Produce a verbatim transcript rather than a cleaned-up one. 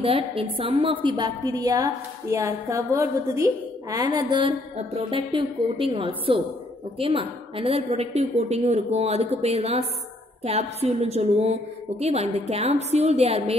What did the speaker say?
That in some of the bacteria they are covered with the another uh, protective coating also. ஓகேமா, another protective coating இருக்கும். அதுக்கு பேர் தான் கேப்சியூல்னு சொல்லுவோம். ஓகேவா? இந்த capsule they are made.